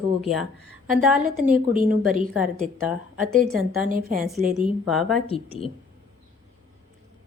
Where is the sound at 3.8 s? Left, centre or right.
Right.